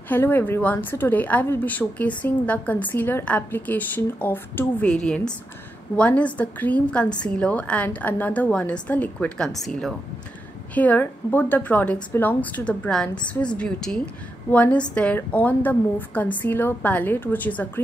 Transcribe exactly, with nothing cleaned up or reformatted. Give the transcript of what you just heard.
Hello everyone, so today I will be showcasing the concealer application of two variants. One is the cream concealer and another one is the liquid concealer. Here both the products belongs to the brand Swiss Beauty. One is their On The Move concealer palette, which is a cream.